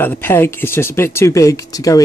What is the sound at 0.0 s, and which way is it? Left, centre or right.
Speech, centre.